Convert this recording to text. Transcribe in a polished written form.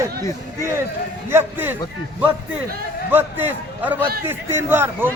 30, 31, 32, 32 और 32 तीन बार.